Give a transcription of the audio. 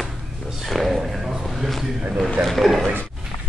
The small I know. I know.